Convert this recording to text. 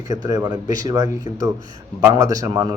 ক্ষেত্রে মানে বেশিরভাগই কিন্তু বাংলাদেশের মানুষ।